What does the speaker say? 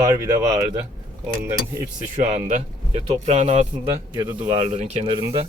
Bile vardı. Onların hepsi şu anda ya toprağın altında ya da duvarların kenarında.